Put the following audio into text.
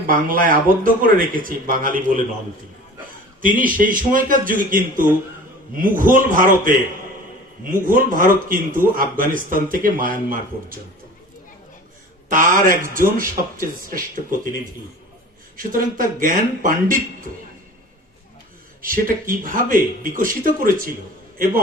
বাংলায় আবদ্ধ করে রেখেছি, বাঙালি বলে নন তিনি। তিনি সেই সময়কার যুগে কিন্তু মুঘল ভারত কিন্তু আফগানিস্তান থেকে মায়ানমার পর্যন্ত তার একজন সবচেয়ে শ্রেষ্ঠ প্রতিনিধি। সুতরাং তার জ্ঞান পাণ্ডিত্য সেটা কিভাবে বিকশিত করেছিল এবং